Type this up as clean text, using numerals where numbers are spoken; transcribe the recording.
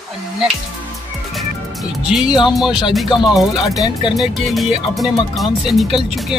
Next. तो जी हम शादी का माहौल अटेंड करने के लिए अपने मकाम से निकल चुके।